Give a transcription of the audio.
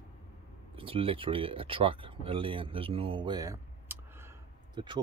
It's literally a track, a lane, there's no way. The truck.